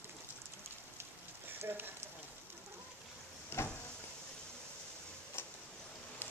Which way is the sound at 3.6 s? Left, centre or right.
Left.